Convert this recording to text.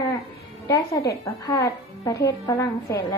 5 ได้เสด็จประพาสประเทศฝรั่งเศสและ